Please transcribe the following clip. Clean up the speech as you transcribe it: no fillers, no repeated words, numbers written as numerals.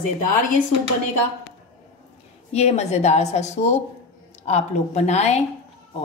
मज़ेदार ये सूप बनेगा। ये मज़ेदार सा सूप आप लोग बनाएं।